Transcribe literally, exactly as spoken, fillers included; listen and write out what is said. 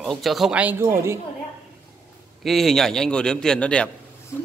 Ông cho không, anh cứ ngồi đi. Cái hình ảnh anh ngồi đếm tiền nó đẹp.